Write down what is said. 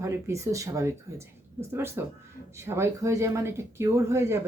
তাহলে পিসিওএস স্বাভাবিক হয়ে যায়, বুঝতে পারছো? স্বাভাবিক হয়ে যায় মানে এটা কিওর হয়ে যাবে।